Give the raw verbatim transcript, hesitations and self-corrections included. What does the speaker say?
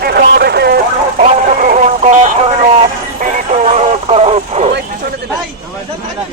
সমাবেশে অংশগ্রহণ করার জন্য বিনীত অনুরোধ করা হচ্ছে।